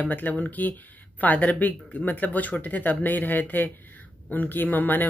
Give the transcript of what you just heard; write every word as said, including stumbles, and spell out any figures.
मतलब उनकी फादर भी मतलब वो छोटे थे तब नहीं रहे थे, उनकी मम्मा ने।